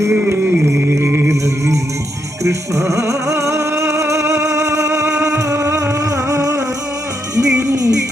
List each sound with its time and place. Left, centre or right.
0.1 s music: right
5.0 s music: centre
5.4 s music: right